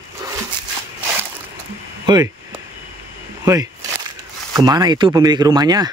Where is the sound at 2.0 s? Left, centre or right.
Centre.